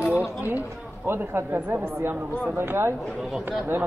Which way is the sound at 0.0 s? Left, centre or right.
Left.